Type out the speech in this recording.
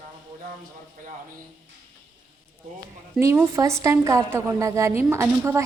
ನೀವು first time car ತಗೊಂಡಾಗ ನಿಮ್ಮ ಅನುಭವ.